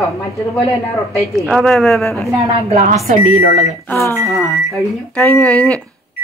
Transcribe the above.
മറ്റതുപോലെ തന്നെ റൊട്ടേറ്റ് ചെയ്യും. അതെ അതെ അതെ. അതിനാണ് ആ ഗ്ലാസ് അടിയിലുള്ളത്. ആ, കഴിഞ്ഞു. കഴിഞ്ഞു കഴിഞ്ഞു.